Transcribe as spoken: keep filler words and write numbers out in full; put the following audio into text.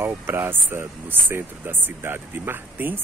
Praça no centro da cidade de Martins.